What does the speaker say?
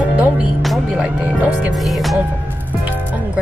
Don't be like that. Don't skip the ads on.